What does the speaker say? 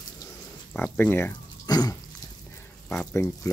Paving ya. Paving.